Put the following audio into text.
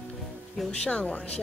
由上往下。